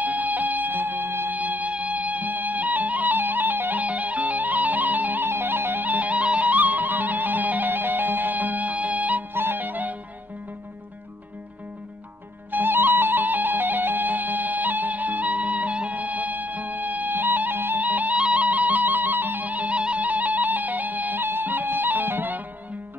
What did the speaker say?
(no speech)